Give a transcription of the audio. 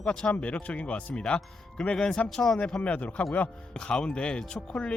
참 매력적인 것 같습니다. 금액은 3,000원에 판매하도록 하고요. 가운데 초콜릿.